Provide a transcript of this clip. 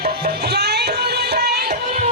জয় গুরু জয় গুরু।